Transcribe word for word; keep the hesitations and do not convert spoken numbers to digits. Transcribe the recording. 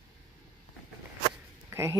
Okay,